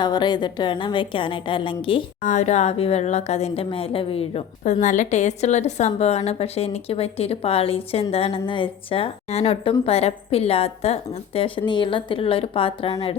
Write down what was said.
Cover ചെയ്തിട്ട് വേണം വെക്കാനായിട്ട്, അല്ലെങ്കിൽ ആ ഒരു ആവി വെള്ളമൊക്കെ അതിന്റെ മേലെ വീഴും. അപ്പോൾ നല്ല ടേസ്റ്റുള്ളൊരു സംഭവമാണ്. പക്ഷേ എനിക്ക് പറ്റിയൊരു പാളീച്ച എന്താണെന്ന് വെച്ചാൽ ഞാനൊട്ടും പരപ്പില്ലാത്ത അത്യാവശ്യം നീളത്തിലുള്ളൊരു പാത്രമാണ്.